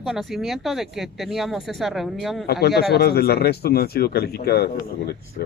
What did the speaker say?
Conocimiento de que teníamos esa reunión. ¿A cuántas horas del arresto no han sido calificadas estas boletas?